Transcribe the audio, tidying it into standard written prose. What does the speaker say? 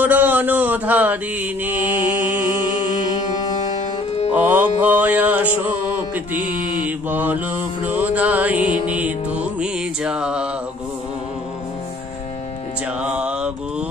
রণধারিণী, অভয়া শক্তি বল প্রদায়িনী, তুমি জাগো জাগো।